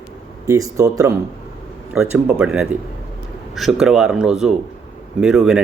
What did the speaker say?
ఈ స్తోత్రం రచింపబడినది. శుక్రవారం రోజు మీరు వినండి.